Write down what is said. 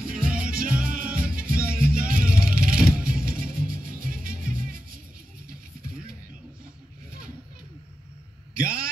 Guys.